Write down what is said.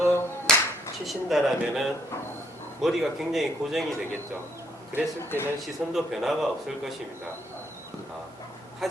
치신다라면은 머리가 굉장히 고정이 되겠죠. 그랬을 때는 시선도 변화가 없을 것입니다.